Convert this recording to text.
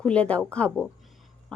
খুলে দাও, খাবো।